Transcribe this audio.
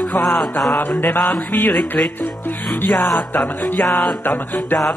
Chvátám, nemám chvíli klid. Já tam dávám.